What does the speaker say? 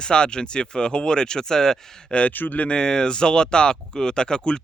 Саджанців говорять, що це чуть ли не золота така культура.